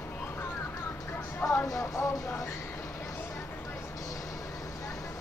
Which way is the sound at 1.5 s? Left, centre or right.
Left.